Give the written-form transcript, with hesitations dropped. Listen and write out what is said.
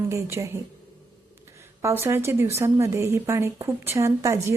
घ्यायची आहे. पावसाळ्याच्या दिवसांमध्ये ही पाने खूप छान ताजी.